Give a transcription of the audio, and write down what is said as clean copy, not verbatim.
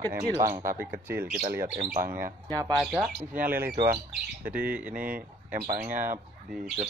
Kecil. Empang tapi kecil. Kita lihat empangnya. Apa aja? Isinya lele doang. Jadi ini empangnya di